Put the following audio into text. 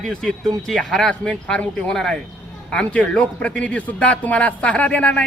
दिवशी तुमची हरासमेंट फार मोठी होणार आहे. आमचे लोकप्रतिनिधी सुद्धा तुम्हाला सहारा देणार नाही.